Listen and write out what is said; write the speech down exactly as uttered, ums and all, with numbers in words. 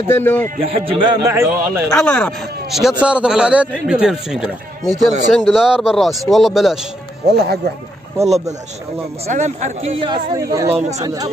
يا حجي ما معي، الله يربحك. إيش قد صارت أبو خالد؟ مئتين وتسعين دولار. مئتين وتسعين دولار بالراس، والله ببلاش. والله حق وحده. والله ببلاش. اللهم صل. غنم حركية أصلية. اللهم صل.